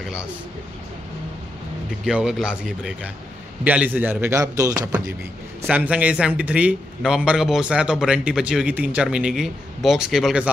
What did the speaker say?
Glass दिख गया होगा, ग्लास ये ब्रेक है। 42,000 रुपये का, 256 GB। Samsung A73 नवंबर का बॉक्स है, तो वारंटी बची होगी 3-4 महीने की, बॉक्स केबल के साथ।